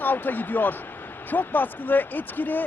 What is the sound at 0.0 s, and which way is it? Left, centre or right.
Speech, left.